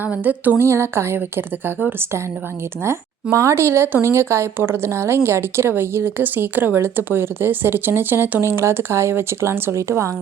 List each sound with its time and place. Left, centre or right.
0.0 s a sound: right
0.5 s a woman's voice: right
3.3 s a woman's voice: right